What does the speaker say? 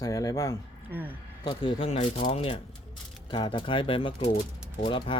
ใส่อะไรบ้าง ก็คือข้างในท้องเนี่ย ข่าตะไคร้ใบมะกรูดโหระพา